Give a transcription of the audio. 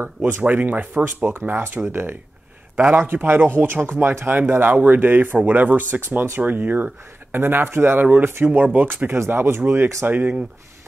Was writing my first book, Master the Day. That occupied a whole chunk of my time, that hour a day for whatever, 6 months or a year. And then after that, I wrote a few more books because that was really exciting.